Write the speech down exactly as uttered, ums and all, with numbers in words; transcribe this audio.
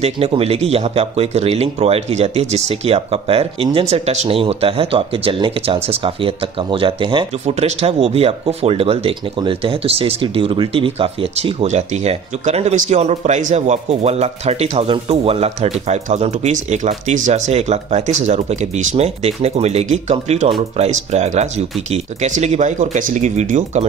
देखने को मिलेगी। यहाँ पे आपको एक रेलिंग प्रोवाइड की जाती है जिससे कि आपका पैर इंजन से टच नहीं होता है, तो आपके जलने के चांसेस काफी हद तक कम हो जाते हैं। जो फुटरेस्ट है वो भी आपको फोल्डेबल देखने को मिलते हैं, तो इससे इसकी ड्यूरेबिलिटी भी काफी अच्छी हो जाती है। जो करंट में इसकी on road price है वो आपको one lakh thirty thousand to one lakh thirty five thousand rupees, एक लाख तीस हजार से एक लाख पैंतीस हजार रुपए के बीच में देखने को मिलेगी। Complete on road price Prayagraj U P की। तो कैसी लगी बाइक और कैसी लगी वीडियो, कमेंट।